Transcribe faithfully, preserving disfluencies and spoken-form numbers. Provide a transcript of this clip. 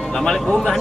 Lah malik bunga.